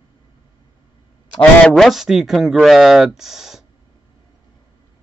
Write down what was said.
Rusty, congrats.